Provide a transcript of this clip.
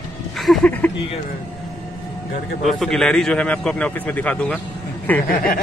ठीक है सर। घर के दोस्तों गिलहरी जो है मैं आपको अपने ऑफिस में दिखा दूंगा।